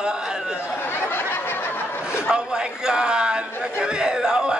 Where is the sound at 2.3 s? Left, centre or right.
Centre.